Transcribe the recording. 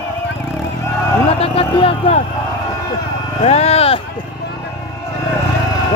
Unataka tear gas? Eh.